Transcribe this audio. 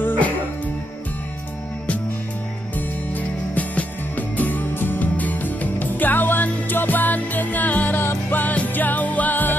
Kawan coba dengar apa jawab.